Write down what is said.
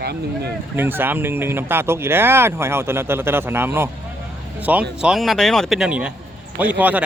311 1311น้ำตาตกอีกแล้วหอยเฮาแต่ละสนามเนาะ สองนัดเลยเนาะจะเป็นแนวนี้ไหมของอีพอเท่า